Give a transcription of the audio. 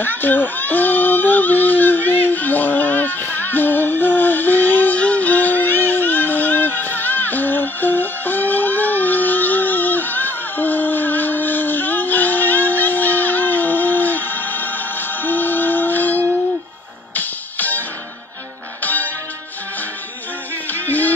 After all the reasons why, no the reasons are enough. After all the reasons why.